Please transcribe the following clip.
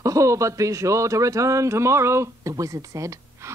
Oh, but be sure to return tomorrow, the wizard said.